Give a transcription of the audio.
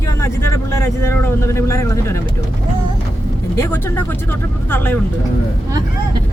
വന്ന അജിതയുടെ പിള്ളേർ അജിതയുടെ കൂടെ വന്ന് പിന്നെ പിള്ളേരെ കളഞ്ഞിട്ട് വരാൻ പറ്റുമോ? എന്റെ കൊച്ചുണ്ടാ, കൊച്ചു തൊട്ടപ്പുറത്ത് തള്ളയുണ്ട്.